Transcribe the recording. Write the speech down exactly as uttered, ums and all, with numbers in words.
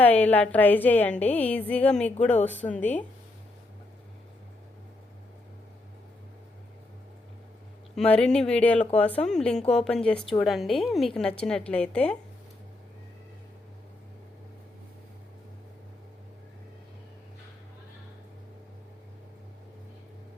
ఇలా ట్రై చేయండి, ఈజీగా మీకు కూడా వస్తుంది. మరిన్ని వీడియోల కోసం లింక్ ఓపెన్ చేసి చూడండి మీకు నచ్చినట్లయితే.